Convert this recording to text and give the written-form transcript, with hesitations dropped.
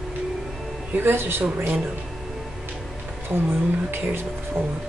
You guys are so random. The full moon? Who cares about the full moon?